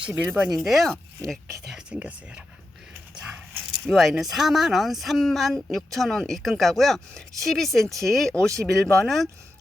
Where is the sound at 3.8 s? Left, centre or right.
Centre.